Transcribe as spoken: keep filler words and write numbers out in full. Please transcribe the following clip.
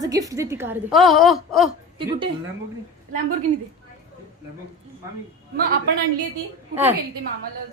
Gift दे, ती car दे. ओ ओ ओ. ती कुठे? लॅम्बोर्गिनी दे. मग आपण आणली ती कुठे गेली? ते मामाला.